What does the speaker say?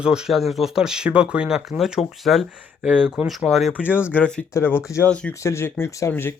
Hoş geldiniz dostlar. Shiba Coin hakkında çok güzel konuşmalar yapacağız. Grafiklere bakacağız. Yükselecek mi, yükselmeyecek.